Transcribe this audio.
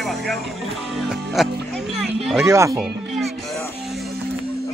Por aquí abajo.